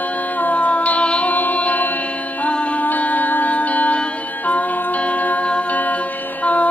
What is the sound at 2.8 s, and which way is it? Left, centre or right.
Music, left.